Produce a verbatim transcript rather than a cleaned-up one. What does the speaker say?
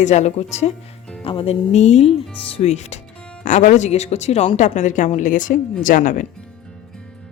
জালো করছে আমাদের নীল সুইফট। আবারও জিজ্ঞেস করছি, রংটা আপনাদের কেমন লেগেছে জানাবেন।